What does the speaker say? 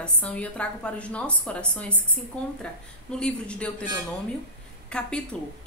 E eu trago para os nossos corações, que se encontra no livro de Deuteronômio, capítulo